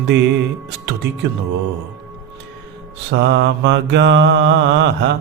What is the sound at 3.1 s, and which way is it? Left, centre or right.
Mantra, right.